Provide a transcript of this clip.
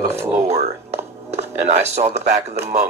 The floor, and I saw the back of the monk.